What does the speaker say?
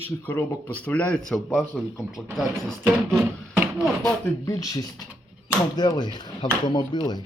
Коробок поставляються в базовій комплектації стенду. Ну, а хватить більшість моделей автомобілей.